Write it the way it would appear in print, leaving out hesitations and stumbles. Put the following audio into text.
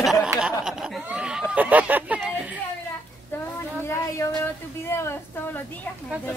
Mira, yo veo tus videos todos los días.